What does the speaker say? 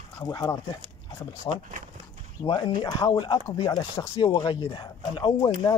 أو حرارته حسب الحصان، وإني أحاول أقضي على الشخصية وأغيرها. الأول.